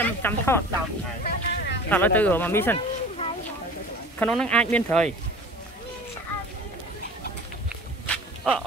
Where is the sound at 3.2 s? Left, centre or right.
Centre.